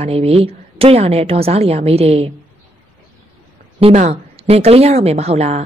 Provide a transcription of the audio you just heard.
နေပြီ။တွေ့ရနဲ့ဒေါ်စားလီယာမေးတယ်။နီမောင်နင်ကလေးရတော့မယ်မဟုတ်လား။